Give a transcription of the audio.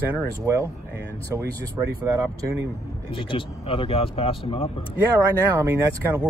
Center as well, and so he's just ready for that opportunity. Is it just other guys passed him up? Or? Yeah, right now, I mean, that's kind of where